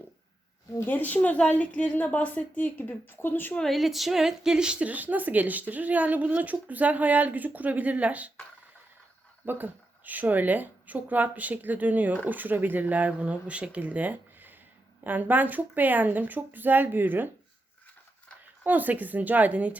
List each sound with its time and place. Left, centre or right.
0.9 s a woman's voice: left
3.6 s a woman's voice: centre; by 8.3 s right
9.5 s a woman's voice: right
18.6 s a woman's voice: right